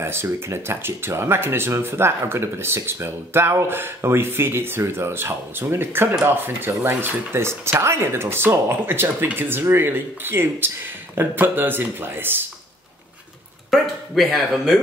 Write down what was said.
So we can attach it to our mechanism, and for that I've got a bit of 6mm dowel, and we feed it through those holes. We're going to cut it off into lengths with this tiny little saw, which I think is really cute, and put those in place. Right, we have a moon.